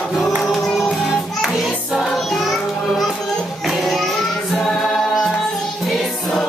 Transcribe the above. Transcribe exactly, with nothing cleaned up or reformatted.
Good, He's so good. Jesus, He's so.